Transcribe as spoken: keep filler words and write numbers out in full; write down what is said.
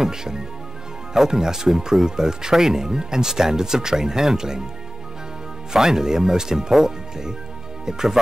Function, helping us to improve both training and standards of train handling. Finally, and most importantly, it provides